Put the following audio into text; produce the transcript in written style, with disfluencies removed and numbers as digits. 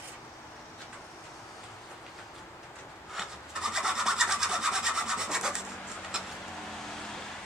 (no speech)